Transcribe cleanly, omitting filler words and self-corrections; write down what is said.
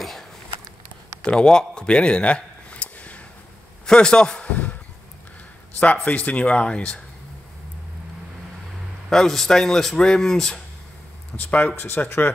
Don't know what, could be anything, eh? First off, start feasting your eyes. Those are stainless rims and spokes, etc.